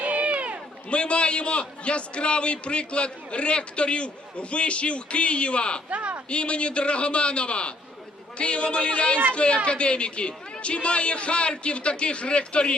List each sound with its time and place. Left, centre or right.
0.0 s a sound: right
0.9 s a man's voice: left
5.9 s speech: right
6.2 s a man's voice: left